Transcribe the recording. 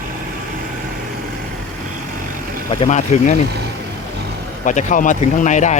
กว่าจะมาถึงนะนี่ กว่าจะเข้ามาถึงข้างในได้